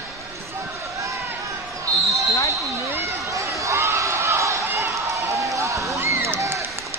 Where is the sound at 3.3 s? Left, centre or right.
Right.